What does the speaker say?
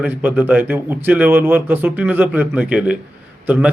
करण्याची पद्धत आहे, ते उच्च लेवलवर कसोटीने जर प्रयत्न केले तर.